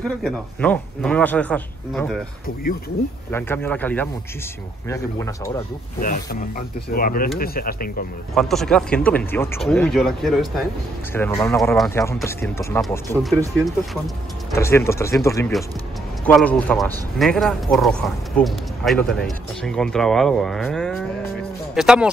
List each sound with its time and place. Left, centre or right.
0.2 s speech: centre
3.3 s speech: centre
5.9 s speech: left
8.4 s speech: centre
14.5 s speech: centre